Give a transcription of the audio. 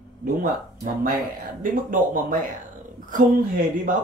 Đúng không ạ? Mà mẹ đến mức độ mà mẹ không hề đi báo.